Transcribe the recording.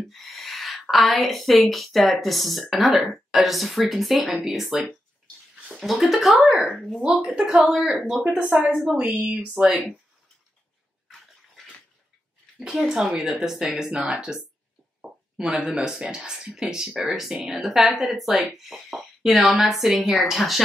I think that this is another, just a freaking statement piece. Like, look at the color. Look at the color. Look at the size of the leaves. Like, you can't tell me that this thing is not just one of the most fantastic things you've ever seen. And the fact that it's like, you know, I'm not sitting here